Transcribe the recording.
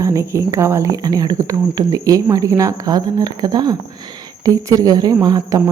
నీకేం కావాలి అని అడుగుతూ ఉంటుంది. ఏం అడిగినా కాదన్నారు కదా, టీచర్ గారే మా అత్తమ్మ.